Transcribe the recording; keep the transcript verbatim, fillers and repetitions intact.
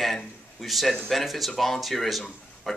We've said the benefits of volunteerism are